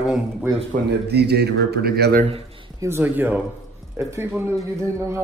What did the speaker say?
When we was putting the DJ the Ripper together, he was like, yo, if people knew you didn't know how